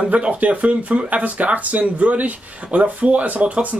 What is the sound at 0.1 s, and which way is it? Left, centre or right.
Speech, right.